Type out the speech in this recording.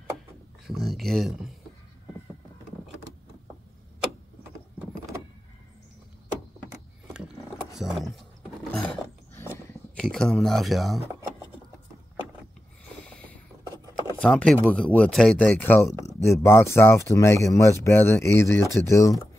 Can I get it? So, keep coming off, y'all. Some people will take their coat, the box off to make it much better, easier to do.